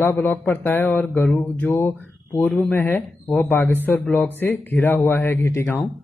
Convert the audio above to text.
Block पड़ता है और गरु जो पूर्व में है वह बागेश्वर ब्लॉक से घिरा हुआ है घेटी गांव।